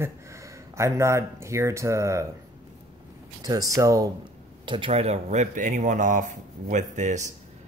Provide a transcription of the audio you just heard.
I'm not here to sell, to try to rip anyone off with this.